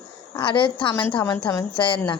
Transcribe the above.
আরে থামেন থামেন থামেন, চাইয়েন না।